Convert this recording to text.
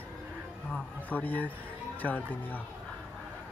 हाँ सॉरी, ये 4 दिन।